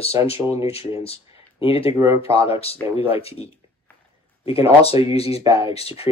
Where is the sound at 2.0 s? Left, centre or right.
Centre.